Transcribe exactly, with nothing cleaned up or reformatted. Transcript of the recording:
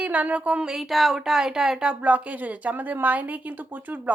নানা রকম এইটা ওটা এটা এটা ব্লকেজ হয়ে যাচ্ছে। আমাদের মাইন্ডেই কিন্তু প্রচুর ব্লক।